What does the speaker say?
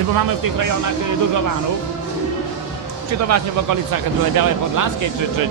Bo mamy w tych rejonach dużo lanów. Czy to właśnie w okolicach Białej Podlaskiej, czy